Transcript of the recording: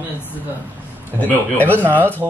没有这个。我没有。哎，不是拿头。